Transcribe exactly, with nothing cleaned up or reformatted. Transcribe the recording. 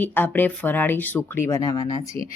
આપણે ફરાળી સુખડી બનાવવાના છીએ.